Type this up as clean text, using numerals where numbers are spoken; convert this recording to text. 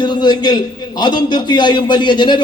െങ്കിൽ അതും തീർച്ചയായും വലിയ.